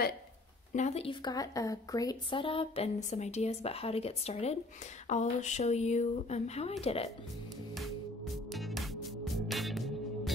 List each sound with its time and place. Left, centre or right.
0.7 s speech: left
8.5 s music: centre